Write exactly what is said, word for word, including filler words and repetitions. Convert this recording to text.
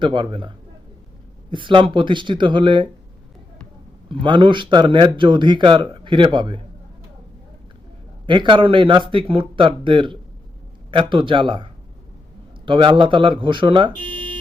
পারবে না। ইসলাম প্রতিষ্ঠিত হলে মানুষ তার ন্যায্য অধিকার ফিরে পাবে। এ কারণেই নাস্তিক মুরতাদদের এত জ্বালা। তবে আল্লাহ তালার ঘোষণা।